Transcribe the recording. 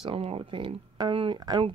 Still in a lot of pain. I don't.